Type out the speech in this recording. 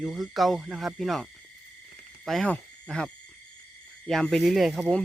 อยู่คือเก่านะครับ พี่น้อง ไปเฮานะครับ ยามไปเรื่อยๆครับผม